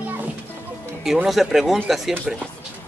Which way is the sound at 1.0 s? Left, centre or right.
Centre.